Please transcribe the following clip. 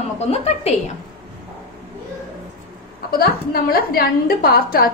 നമുക്കൊന്ന് കട്ട് ചെയ്യാം. അപ്പൊ ദാ നമ്മൾ രണ്ട് പാർട്ടാക്കി.